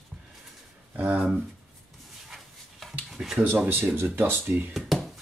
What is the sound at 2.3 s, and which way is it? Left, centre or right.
Dog, centre.